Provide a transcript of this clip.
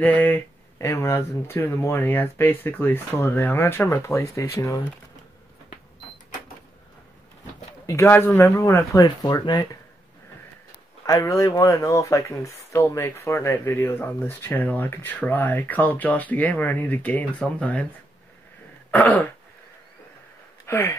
Today, and when I was in 2 in the morning, that's basically still today. I'm gonna turn my PlayStation on. You guys remember when I played Fortnite? I really want to know if I can still make Fortnite videos on this channel. I could try. Call Josh the Gamer. I need a game sometimes. Alright.